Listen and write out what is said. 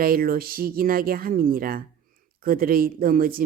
이스라엘로 시기나게 함이니라. 그들의 넘어짐.